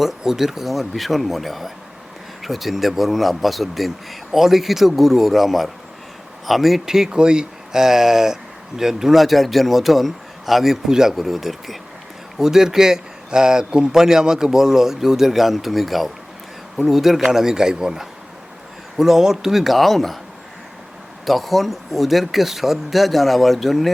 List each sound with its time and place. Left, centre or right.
0.2 s speech: centre
21.2 s speech: centre